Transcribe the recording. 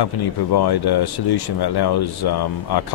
Company provide a solution that allows our